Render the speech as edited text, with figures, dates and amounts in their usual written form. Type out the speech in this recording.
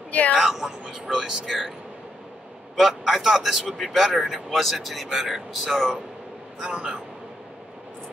Yeah. That one was really scary. But I thought this would be better, and it wasn't any better. So, I don't know.